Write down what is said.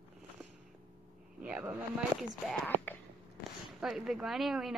Yeah, but my mic is back. Like, the Glynee Alina.